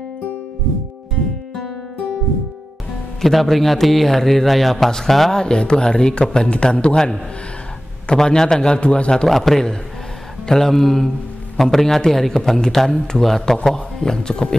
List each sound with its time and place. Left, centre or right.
3.2 s a man's voice: centre
5.3 s a man's voice: left
8.1 s a man's voice: centre
9.3 s a man's voice: centre